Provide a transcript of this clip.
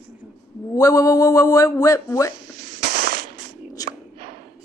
Wait, wait, wait, wait, wait, wait, wait.